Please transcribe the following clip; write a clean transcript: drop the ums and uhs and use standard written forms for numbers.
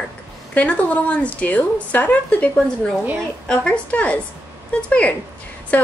Because I know the little ones do, so I don't know if the big ones normally. Yeah. Oh, hers does. That's weird. So